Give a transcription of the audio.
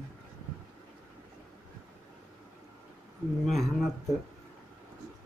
मेहनत।